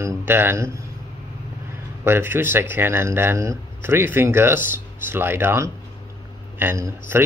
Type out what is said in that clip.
And then wait a few seconds, and then three fingers slide down and three.